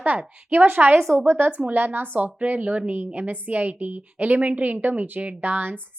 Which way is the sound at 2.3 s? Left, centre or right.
Right.